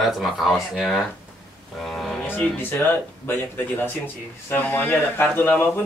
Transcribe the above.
Sama kaosnya. Ini sih di sana banyak kita jelasin sih. Semuanya ada kartu nama pun.